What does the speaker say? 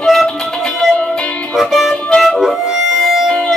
(no speech)